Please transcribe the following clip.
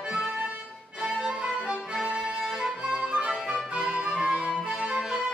(no speech)